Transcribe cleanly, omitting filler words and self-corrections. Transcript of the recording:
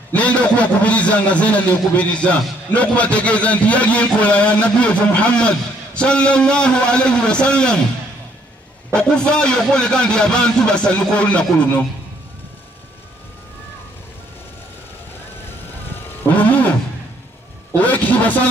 Nenda okubakubiriza nga zeena nekubiriza n'okubategeeza nti yali enkola ya Nabbi waife Muhammad sallallahu alaihi wasallam okufaayo okuboneka nti abantu basanuka olunaku luno. Lumu Owekitiibwa.